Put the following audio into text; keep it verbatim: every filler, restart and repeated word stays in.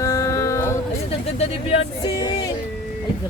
Ayun, ang ganda ni Beyonce! Ay,